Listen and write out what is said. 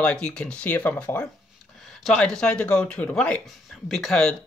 Like you can see it from afar. So I decided to go to the right because